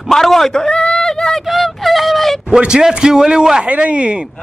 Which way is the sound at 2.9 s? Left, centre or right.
Centre.